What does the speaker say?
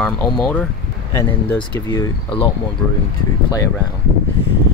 Own motor, and then does give you a lot more room to play around.